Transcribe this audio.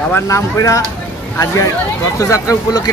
বাবার নাম কইরা আজকে রথযাত্রা উপলক্ষে।